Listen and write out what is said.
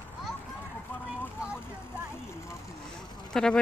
Треба.